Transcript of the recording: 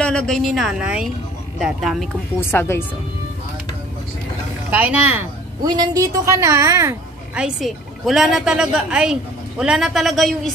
Lalagay ni nanay. Dami kong pusa, guys. Oh. Kain na. Uy, nandito ka na. Ay, si. Wala na talaga. Ay, wala na talaga yung